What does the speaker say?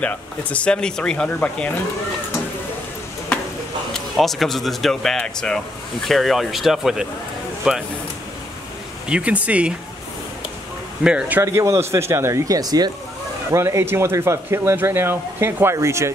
It out. It's a 7300 by Canon. Also comes with this dope bag, so you can carry all your stuff with it. But you can see, Merritt, try to get one of those fish down there. You can't see it. We're on an 18-135 kit lens right now. Can't quite reach it.